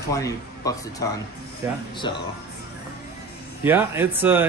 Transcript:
20 bucks a ton. Yeah. So. Yeah, it's